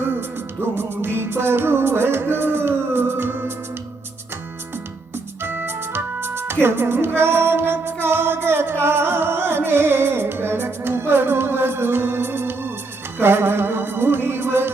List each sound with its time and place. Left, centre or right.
0.0 s music: right
5.4 s music: right